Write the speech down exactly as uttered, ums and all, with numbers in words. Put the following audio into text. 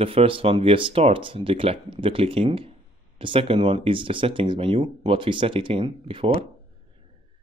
The first one will start the, click, the clicking. The second one is the settings menu, what we set it in before.